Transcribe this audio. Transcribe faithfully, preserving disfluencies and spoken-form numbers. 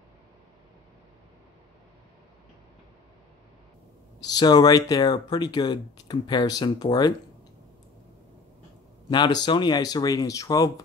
So right there, pretty good comparison for it. Now the Sony I S O rating is twelve.